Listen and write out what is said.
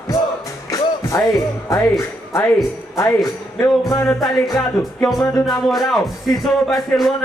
Aí, aí, aí, aí. Meu mano tá ligado que eu mando na moral. Citou Barcelona.